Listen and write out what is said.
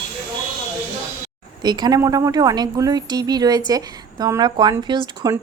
তো এখানে মোটামুটি অনেকগুলোই টিভি রয়েছে, তো আমরা কনফিউজড কোন।